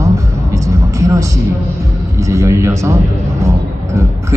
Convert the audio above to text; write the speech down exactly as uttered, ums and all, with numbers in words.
이제 뭐 캐럿이 이제 열려서 뭐 그 그.